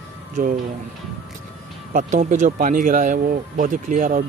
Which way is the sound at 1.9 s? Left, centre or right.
Right.